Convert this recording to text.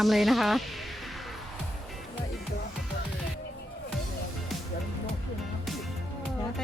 เลยนะคะ